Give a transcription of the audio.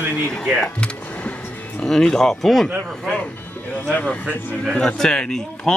They need a gap. I need a harpoon. It'll never fit in there. That's any.